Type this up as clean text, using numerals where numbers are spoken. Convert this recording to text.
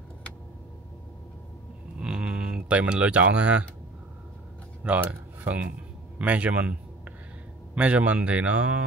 Tùy mình lựa chọn thôi ha. Rồi phần measurement, measurement thì nó.